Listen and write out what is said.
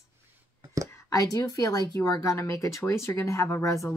I do feel like you are going to make a choice. You're going to have a resolution.